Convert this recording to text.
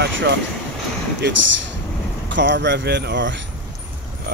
Truck, it's car revving or.